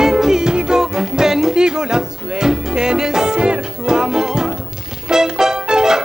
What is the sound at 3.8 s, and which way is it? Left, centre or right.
Music, centre.